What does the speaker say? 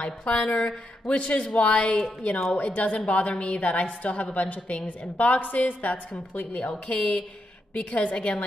My planner, which is why, you know, it doesn't bother me that I still have a bunch of things in boxes. That's completely okay, because again,